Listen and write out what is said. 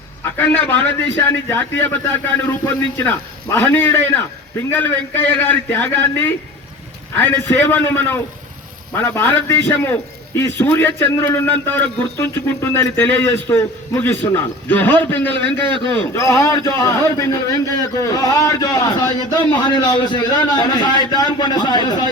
అఖండ భారతదేశాన్ని జాతీయ పతాకాన్ని రూపొందించిన మహనీయుడైన పింగళి వెంకయ్య గారి త్యాగాన్ని, ఆయన సేవను మనం మన భారతదేశము ఈ సూర్య చంద్రులున్నంత వరకు గుర్తుంచుకుంటుందని తెలియజేస్తూ ముగిస్తున్నాను. జోహార్ పింగళి వెంకయ్యకు. జోహార్ జోహార్. జోహార్ పింగళి వెంకయ్యకు. జోహార్ జోహార్. కొనసాగిద్దాం మహనీయుల ఆలోచన విధానాన్ని. కొనసాగిద్దాం, కొనసాగిద్దాం.